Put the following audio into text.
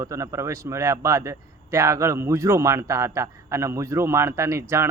હતો અને પ્રવેશ મળ્યા બાદ ત્યાં આગળ મુજરો માણતા હતા અને મુજરો માણતાની જાણ.